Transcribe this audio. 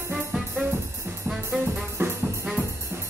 (no speech)